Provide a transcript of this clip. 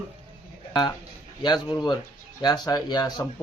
याचबरोबर या संपूर्ण.